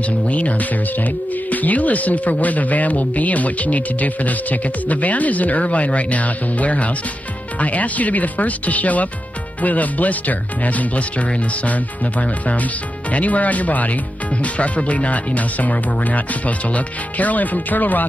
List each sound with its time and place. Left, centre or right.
0.3 s speech: left